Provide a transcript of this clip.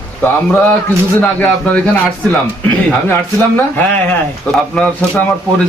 তো আমরা কিছুদিন আগে আপনার এখানে আসছিলাম, আমি আসছিলাম না? হ্যাঁ হ্যাঁ। তো আপনার সাথে আমার পরিচয়।